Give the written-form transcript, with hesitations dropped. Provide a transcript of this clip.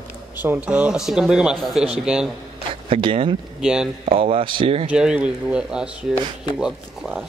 Show and tell. I think I'm bringing my fish again. Again? Again. All last year? Jerry was lit last year. He loved the class.